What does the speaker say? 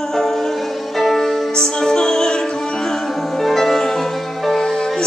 سفر کنم.